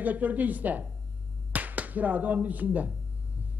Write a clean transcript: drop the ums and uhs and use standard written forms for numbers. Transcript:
Götürdü işte. Kira da onun içinde.